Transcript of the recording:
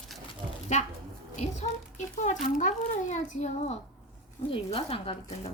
자, 이 손 이거 장갑으로 해야지요. 이제 유아 장갑 있던데.